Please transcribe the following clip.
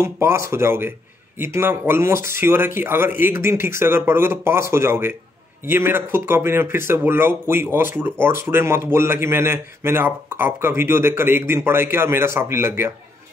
तुम पास हो जाओगे। इतना ऑलमोस्ट श्योर है कि अगर एक दिन ठीक से अगर पढ़ोगे तो पास हो जाओगे। ये मेरा खुद का ओपिनियन, फिर से बोल रहा हूँ, कोई और स्टूडेंट मत बोलना कि मैंने आपका वीडियो देखकर एक दिन पढ़ाई किया और मेरा सापली लग गया।